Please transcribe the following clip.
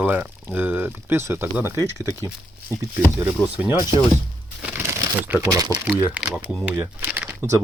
Але підписує так, да, наклеїчки такі і підписує. Ребро свиняче ось. Ось так вона пакує, вакуумує. Ну, це.